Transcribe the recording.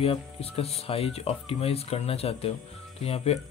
आप इसका size optimise करना चाहते हो तो यहाँ पे।